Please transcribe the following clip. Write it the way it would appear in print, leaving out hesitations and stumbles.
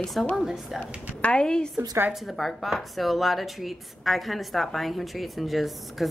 They sell wellness stuff. I subscribe to the BarkBox, so a lot of treats. I kind of stopped buying him treats and just because